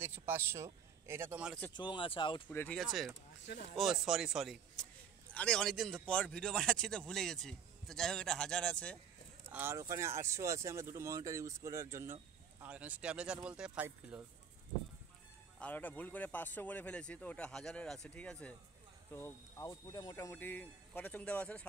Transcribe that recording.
দেখছো 500, এটা তোমার হচ্ছে চোং আছে আউটপুটে, ঠিক আছে? ও সরি সরি, আরে অনেকদিন পর ভিডিও বানাচ্ছি তো ভুলে গেছি। তো যাই হোক, এটা 1000 আছে, আর ওখানে 800 আছে, আমরা দুটো মনিটর ইউজ করার জন্য। আর এখানে স্ট্যাবলাইজার বলতে 5 কিলোর, আর ওটা ভুল করে 500 বলে ফেলেছি, তো ওটা 1000-এর আছে, ঠিক আছে? তো আউটপুটে মোটামুটি কটা চোখ দেওয়া আছে?